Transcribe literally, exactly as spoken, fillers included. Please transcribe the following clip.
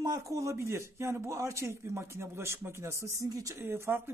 Marka olabilir. Yani bu Arçelik bir makine, bulaşık makinesi. Sizinki farklı.